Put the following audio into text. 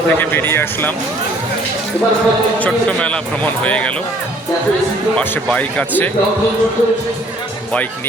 থেকে বেরিয়ে আসলাম, ছোট্ট মেলা ভ্রমণ হয়ে গেল। পাশে বাইক আছে, বাইক নিয়ে।